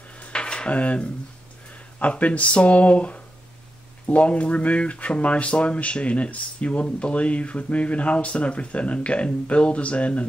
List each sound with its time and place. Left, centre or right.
0.3 s dishes: left
0.7 s speech: left